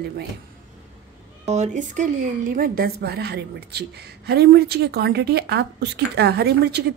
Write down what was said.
में। और इसके लिए ली मैं 10-12 हरी मिर्ची। हरी मिर्ची की क्वांटिटी आप उसकी हरी मिर्ची की।